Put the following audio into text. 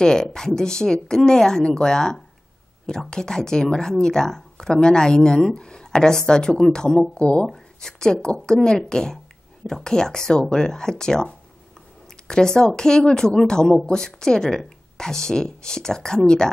반드시 끝내야 하는 거야. 이렇게 다짐을 합니다. 그러면 아이는 알았어, 조금 더 먹고 숙제 꼭 끝낼게. 이렇게 약속을 하죠. 그래서 케이크를 조금 더 먹고 숙제를 다시 시작합니다.